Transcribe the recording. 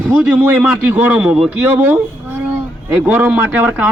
ফু দিমু, এই মাটি গরম হবো। কি হবো? এই গরম মাটি আবার।